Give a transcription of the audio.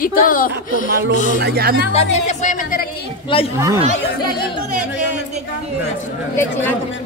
Y todo. También se puede meter aquí. Hay un traguito de chilantro.